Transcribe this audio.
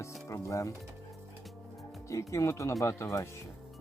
Без проблем. Тільки йому то набагато важче.